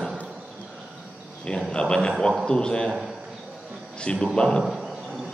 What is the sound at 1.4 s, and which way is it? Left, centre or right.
Speech, centre.